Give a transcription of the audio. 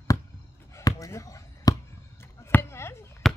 Where you going? I'm saving my energy.